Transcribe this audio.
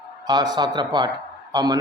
A Satrapat, a.